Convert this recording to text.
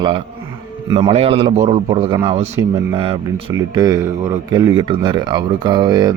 இந்த மழை காலத்தில் போர்வெல் போடுறதுக்கான அவசியம் என்ன அப்படின்னு சொல்லிட்டு ஒரு கேள்வி கேட்டிருந்தார். அவருக்காகவே.